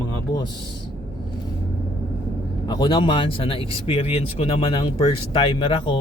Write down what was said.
Mga boss. Ako naman, sa na-experience ko naman ng first timer ako.